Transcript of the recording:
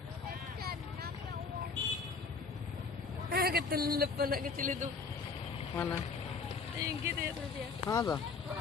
Kedelep anak kecil itu. Mana? Tinggi tuh ya terus ya. Ada.